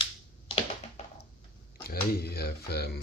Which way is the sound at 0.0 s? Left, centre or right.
Left.